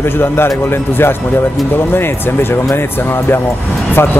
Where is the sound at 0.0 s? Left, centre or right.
Left.